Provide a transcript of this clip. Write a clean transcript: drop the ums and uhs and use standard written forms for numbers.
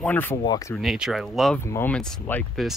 Wonderful walk through nature. I love moments like this.